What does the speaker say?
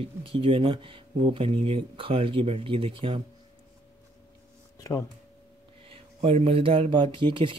की जो है ना वो पहनी हुई है, खाल की बेल्ट। ये देखिए आप। और मज़ेदार बात ये कि इसके।